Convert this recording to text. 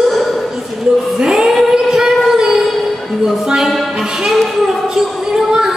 If you look very carefully, you will find a handful of cute little ones.